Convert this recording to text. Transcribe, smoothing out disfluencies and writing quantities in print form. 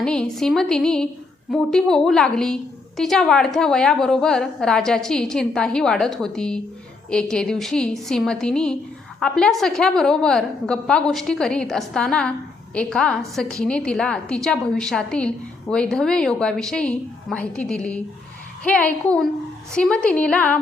आणि सीमंतिनी मोठी होऊ लागली. तिच्या वाढत्या वयाबरोबर राजाची चिंताही वाढत होती. एके दिवशी सीमंतिनी आपल्या सख्याबरोबर गप्पागोष्टी करीत असताना एका सखीने तिला तिच्या भविष्यातील वैधव्य योगाविषयी माहिती दिली. हे ऐकून सीमंतिनीला.